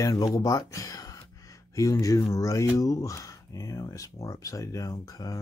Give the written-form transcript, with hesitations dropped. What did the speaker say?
Dan Vogelbach, Hyun-Jin Ryu. Yeah, it's more upside down cards.